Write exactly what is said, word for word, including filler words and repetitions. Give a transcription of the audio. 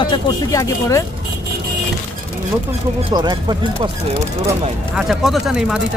বাচ্চা করছে কি আগে পরে? নতুন কবুতর, একবার ডিম পাচ্ছে, ওর জোড়া নাই। আচ্ছা, কত চান এই মাদিটা?